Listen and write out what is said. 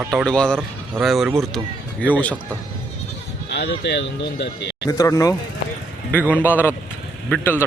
आठवडे बाजार रविवारी भरतो, येऊ शकता. आजच आहे, अजून दोन दाती. मित्रांनो, भिगवण बाजारात बिट्टलचा.